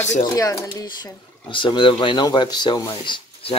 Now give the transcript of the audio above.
Céu. Aqui, ó, no lixo. Nossa, mas a mãe não vai pro céu mais. Já.